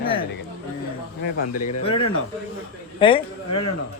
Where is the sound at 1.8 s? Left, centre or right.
Left.